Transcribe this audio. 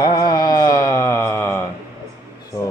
So.